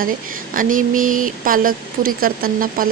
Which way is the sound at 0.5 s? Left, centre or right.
Right.